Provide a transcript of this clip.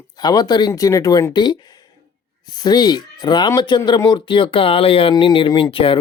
అవతరించినటువంటి శ్రీ రామచంద్రమూర్తి యొక్క ఆలయాన్ని నిర్మించారు.